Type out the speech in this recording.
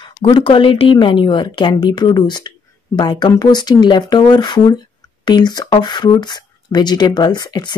Good quality manure can be produced by composting leftover food, peels of fruits, vegetables, etc.